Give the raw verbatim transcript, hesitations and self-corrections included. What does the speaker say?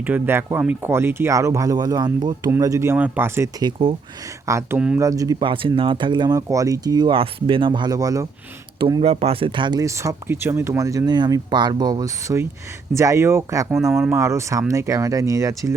Video দেখো, আমি quality আরও ভালো ভালো আনবো, তোমরা যদি আমার পাশে থেকো। আর তোমরা যদি পাশে না থাকলে আমার কোয়ালিটিও আসবে না ভালো ভালো। তোমরা পাশে থাকলে সব কিছু আমি তোমাদের জন্যই আমি পারবো অবশ্যই। যাই হোক, এখন আমার মা আরও সামনে ক্যামেরাটা নিয়ে যাচ্ছিলো।